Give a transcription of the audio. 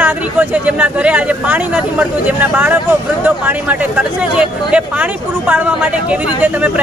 નાગરિકો છે જેમના ઘરે આજે પાણી નથી મળતું, જેમના બાળકો, વૃદ્ધો પાણી માટે તરસે છે, એ પાણી પૂરું પાડવા માટે કેવી રીતે તમે